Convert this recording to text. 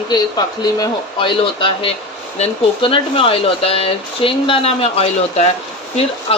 के पाखली में ऑयल होता है, then coconut में ऑयल होता है, शेंगदाना में ऑयल होता है। फिर।